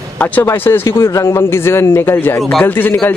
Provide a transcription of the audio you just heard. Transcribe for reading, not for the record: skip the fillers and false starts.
अच्छा भाई साहब, इसकी कोई रंग वंग किसी जगह निकल जाए, गलती से निकल।